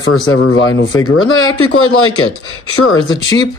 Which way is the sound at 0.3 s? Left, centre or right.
Left.